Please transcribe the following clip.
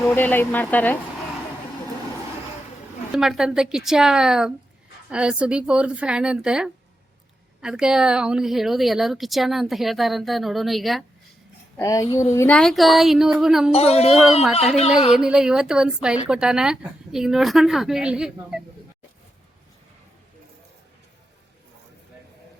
Road ಎಲ್ಲ ಇದು ಮಾಡ್ತಾರೆ. ಮಾಡ್ತಂತ ಕಿಚ್ಚ ಸುದೀಪ್ ಅವ್ರದ್ದು ಫ್ಯಾನ್ ಅಂತ. ಅದಕ್ಕೆ ಅವ್ನಿಗೆ ಹೇಳೋದು ಎಲ್ಲರೂ ಕಿಚ್ಚಾನ ಅಂತ ಹೇಳ್ತಾರಂತ. ನೋಡೋಣ ಈಗ. ಇವರು ವಿನಾಯಕ ಇನ್ನೂವರೆಗೂ ನಮ್ಗೆ ವಿಡಿಯೋ ಒಳಗೆ ಮಾತಾಡಿಲ್ಲ, ಏನಿಲ್ಲ. ಇವತ್ತು ಒಂದು ಸ್ಮೈಲ್ ಕೊಟ್ಟಾನ. ಈಗ ನೋಡೋಣ ಆಮೇಲೆ.